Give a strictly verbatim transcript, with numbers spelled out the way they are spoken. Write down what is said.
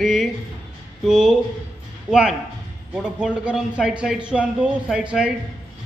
Three, two, one. ଗୋଡ଼ fold କରନ୍ତୁ, side side ଶୁଆନ୍ତୁ, side side.